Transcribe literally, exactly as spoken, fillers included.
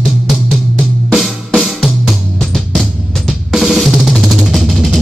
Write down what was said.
(no speech)